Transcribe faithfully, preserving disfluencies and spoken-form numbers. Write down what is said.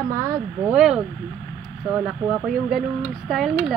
Mag-boiled. So, nakuha ko yung ganung style nila.